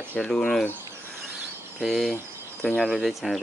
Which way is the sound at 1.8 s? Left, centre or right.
Centre.